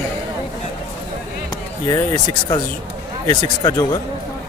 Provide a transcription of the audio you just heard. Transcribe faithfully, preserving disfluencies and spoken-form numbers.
ये ए सिक्स का ए सिक्स का जोगर।